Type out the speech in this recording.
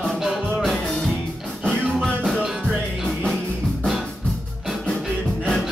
Come over and meet. You were so strange. You didn't have